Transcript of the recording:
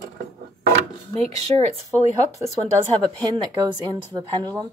Make sure it's fully hooked. This one does have a pin that goes into the pendulum.